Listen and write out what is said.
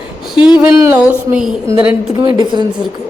He will loves me, இந்த ரெண்டுத்துக்குமே difference இருக்குது.